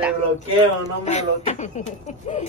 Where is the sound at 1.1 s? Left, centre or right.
Left.